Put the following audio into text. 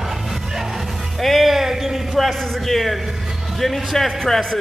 And give me presses again. Give me chest presses.